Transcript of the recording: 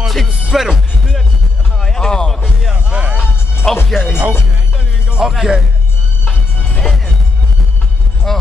Chick spread 'em. Oh. Okay. Okay. Okay.